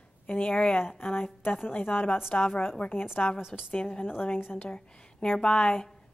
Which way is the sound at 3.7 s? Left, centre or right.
Left.